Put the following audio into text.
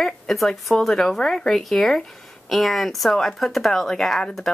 It's like folded over right here. And so I put the belt, like I added the belt.